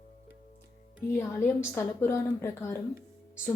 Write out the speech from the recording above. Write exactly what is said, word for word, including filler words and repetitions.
ఈ ఆలయం స్థల పురాణం ప్రకారం.